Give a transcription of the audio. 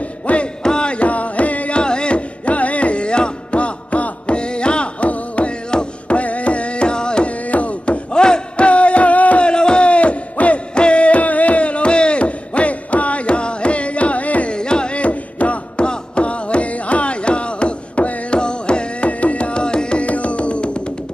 喂啊呀嘿呀嘿呀嘿呀哈哈嘿呀哦喂喽喂呀嘿哟喂呀嘿喽喂喂嘿呀嘿喽喂喂啊呀嘿呀嘿呀嘿呀哈哈嘿哈呀哦喂喽嘿呀嘿哟。